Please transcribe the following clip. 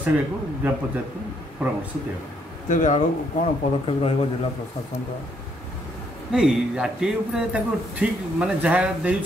ବସାଇବାକୁ ଗ୍ରାମ ପଞ୍ଚାୟତକୁ ପରାମର୍ଶ ଦିଆଗଲା। ତେବେ ଆଗକୁ କ'ଣ ପଦକ୍ଷେପ ରହିବ ଜିଲ୍ଲା ପ୍ରଶାସନର? ନାଇଁ, RTI ଉପରେ ତାକୁ ଠିକ୍ ମାନେ ଯାହା ଦେଇ।